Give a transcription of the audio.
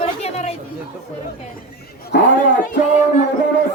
आणि आजच्या मैदानात.